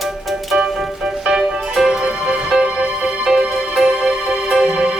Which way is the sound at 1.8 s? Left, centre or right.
Centre.